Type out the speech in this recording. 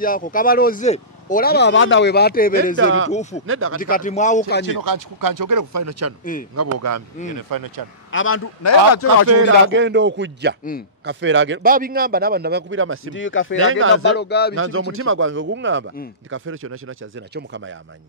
Yako kabaloze olaba abaana we bateebereza ebituufu nti kati mwawukanye. Kino kankyogere ku Final Channel nga bw'ogambye. Eno Final Channel. Abantu naye nga kyo Kafeero agenda okujja. Kafeero agenda, babiŋŋamba n'abantu nabakubira amasimu. Nti Kafeero agenda baloga biki, biki, nze omutima gwange guŋŋamba nti Kafeero kyonna kyonna kyazze nakyo Mukama yamanyi.